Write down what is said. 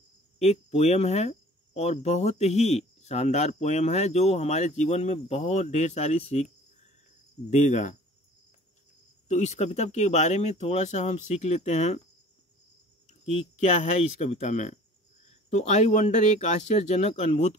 एक पोएम है और बहुत ही शानदार पोएम है जो हमारे जीवन में बहुत ढेर सारी सीख देगा। तो इस कविता के बारे में थोड़ा सा हम सीख लेते हैं कि क्या है इस कविता में। तो I wonder एक आश्चर्यजनक अनुभूत।